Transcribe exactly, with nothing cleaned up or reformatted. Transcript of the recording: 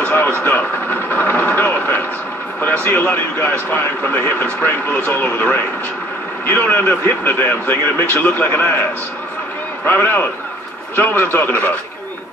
How it's done. No offense, but I see a lot of you guys firing from the hip and spraying bullets all over the range. You don't end up hitting the damn thing and it makes you look like an ass. Private Allen, show him what I'm talking about.